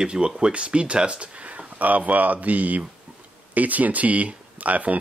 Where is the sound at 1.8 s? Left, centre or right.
Right.